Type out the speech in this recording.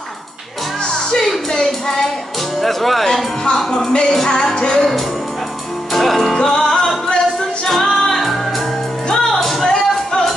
She may have. That's right. And Papa may have too. God bless the child. God bless the